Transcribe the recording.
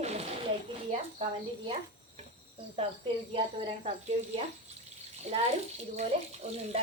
Like ചെയ്യുക, comment ചെയ്യുക, subscribe ചെയ്യാത്തവരാണ് subscribe ചെയ്യുക. എല്ലാവരും ഇതുപോലെ ഒന്ന് ഉണ്ടാക്കി.